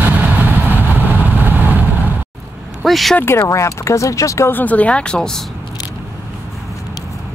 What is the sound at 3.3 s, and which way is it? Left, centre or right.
Speech, left.